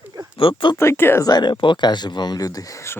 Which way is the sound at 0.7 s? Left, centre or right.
Left.